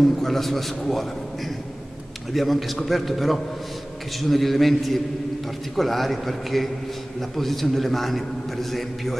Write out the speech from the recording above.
Alla sua scuola. Abbiamo anche scoperto però che ci sono degli elementi particolari, perché la posizione delle mani, per esempio,